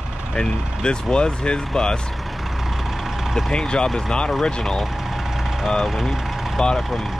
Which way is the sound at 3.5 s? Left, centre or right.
Left.